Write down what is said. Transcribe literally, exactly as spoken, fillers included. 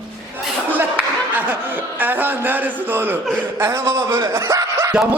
Erhan neredesin oğlum? Erhan baba böyle. Yağmur.